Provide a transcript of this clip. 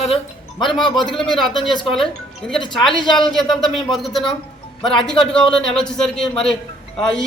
మరి మా బతుకులు మీరు అర్థం చేసుకోవాలి. ఎందుకంటే చాలీ చాలని జీతాలతో మేము బతుకుతున్నాం. మరి అద్దె కట్టుకోవాలని నెల వచ్చేసరికి మరి ఈ